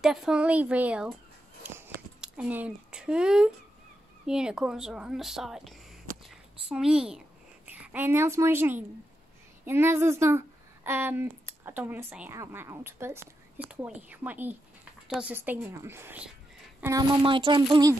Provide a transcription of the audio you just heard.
Definitely real. And then two unicorns are on the side. So yeah. And that's my machine. And this is the, I don't want to say it out loud, but it's his toy, what he does his thing on. And I'm on my trampoline.